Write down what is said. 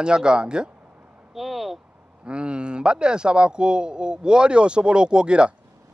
Manya gange. Mbadde nsabako bw'oli osobola okwogera.